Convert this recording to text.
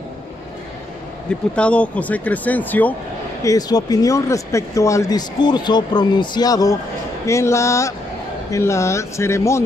Diputado José Crescencio, su opinión respecto al discurso pronunciado en la ceremonia.